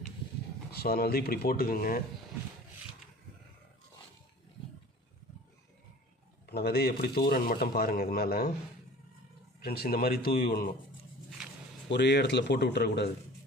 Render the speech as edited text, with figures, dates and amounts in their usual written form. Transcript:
So அதனால தான் இப்படி போட்டுக்குங்க. நான் விதையை எப்படி தூரன்னு மட்டும் பாருங்கள். இது மேலே ஃப்ரெண்ட்ஸ் இந்த மாதிரி தூவி விடணும், ஒரே இடத்துல போட்டு விட்டுறக்கூடாது.